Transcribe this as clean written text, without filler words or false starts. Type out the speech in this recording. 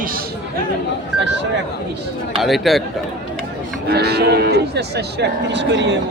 431। আর এটা একটা। 429 আর 431 করি।